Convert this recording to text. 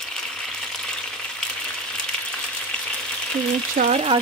3, 4।